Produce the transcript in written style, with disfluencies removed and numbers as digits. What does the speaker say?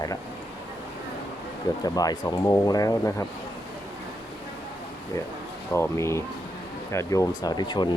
ละ เกือบจะบ่าย2 โมงแล้วนะครับ เนี่ยก็มี ญาติโยมสาธุชน